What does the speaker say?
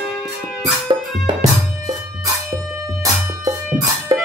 (no speech)